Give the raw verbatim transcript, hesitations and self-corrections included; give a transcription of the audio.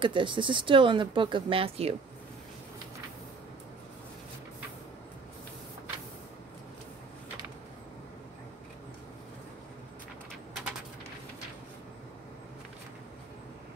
Look at this. This is still in the book of Matthew.